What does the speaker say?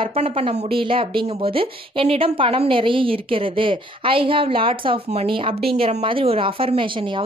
கற்பனை பண்ண முடியல அப்படிங்கும்போது என்னிடம் பணம் நிறைய இருக்கிறது, I have lots of money அப்படிங்கிற மாதிரி ஒரு அஃபர்மேஷனையாவது.